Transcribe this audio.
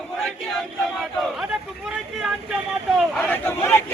அடக்குமுறைக்கு அஞ்ச மாட்டோம். அடக்குமுறைக்கு.